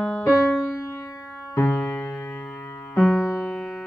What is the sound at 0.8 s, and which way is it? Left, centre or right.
Music, left.